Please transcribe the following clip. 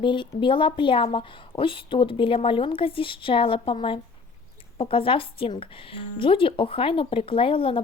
біла пляма, ось тут, біля малюнка зі щелепами, показав Стінг. Джуді охайно приклеїла на